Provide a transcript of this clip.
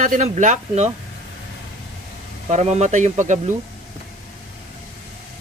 Natin ng black, no? Para mamatay yung pagka-blue.